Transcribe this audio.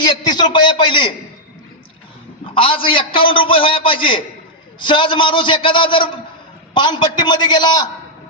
31 रुपये पहिली, आज 51 रुपये व्हायला पाहिजे. सहज माणूस एखादा जर पानपट्टीमध्ये गेला.